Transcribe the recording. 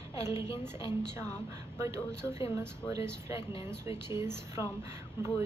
Elegance and charm, but also famous for his fragrance, which is from wood.